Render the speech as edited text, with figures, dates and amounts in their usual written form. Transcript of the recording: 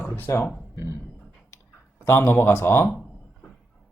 그렇게 써요. 그 다음 넘어가서.